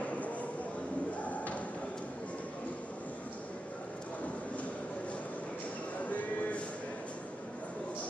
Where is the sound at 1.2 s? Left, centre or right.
Left.